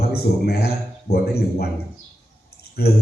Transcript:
ระภิกษุแม้บวชได้1 วัน หรือ